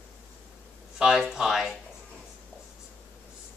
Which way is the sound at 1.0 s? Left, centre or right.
Centre.